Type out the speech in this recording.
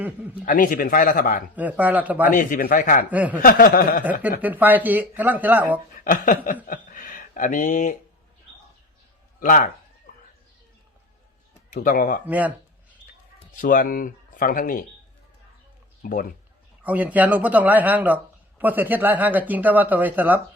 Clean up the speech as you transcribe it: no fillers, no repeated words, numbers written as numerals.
อันนี้สิเป็นฝ่ายรัฐบาล เออฝ่ายรัฐบาล อันนี้สิเป็นฝ่ายค้าน เออเป็นฝ่ายที่กำลังจะลาออก อันนี้ล่าง ถูกต้องไหมพ่อ แม่น ส่วนฝั่งทางนี้ บน เอาอย่างแขนลงบ่ต้องหลายหางดอกเพราะเศรษฐีหลายหางก็จริงแต่ว่าต้องไปสลับ